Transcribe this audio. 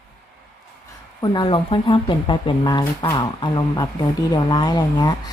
คุณอารมณ์ค่อนข้างเปลี่ยนไปเปลี่ยนมาหรือเปล่า อารมณ์แบบเดี๋ยวดีเดี๋ยวร้ายอะไรเงี้ย